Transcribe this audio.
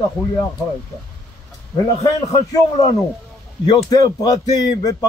החוליה החלשה. ולכן חשוב לנו יותר פרטים.